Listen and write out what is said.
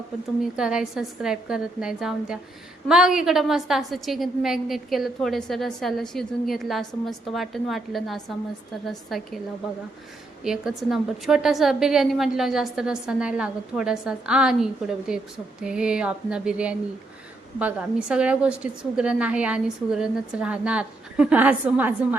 पण तुम्ही कराय सबस्क्राईब करत नाही, जाऊन द्या. मग इकडं मस्त असं चिकन मॅरिनेट केलं, थोडंसं रस्स्याला शिजून घेतलं, असं मस्त वाटण वाटलं ना, असा मस्त रस्सा केला बघा, एकच नंबर. छोटासा बिर्याणी म्हटल्यावर जास्त रस्सा नाही लागत, थोडासा. आणि इकडे देख सकते हे अपना बिर्याणी बघा. मी सगळ्या गोष्टीत सुगरण आहे आणि सुगरणच राहणार असं माझं.